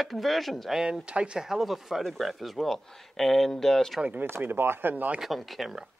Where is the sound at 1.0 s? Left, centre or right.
Centre.